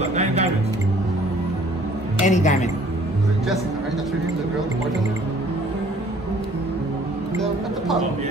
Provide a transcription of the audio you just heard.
Nine diamonds. Any diamond. Is it Jessica, right? That's her name, the girl, the bartender? At the pub. Oh, yeah.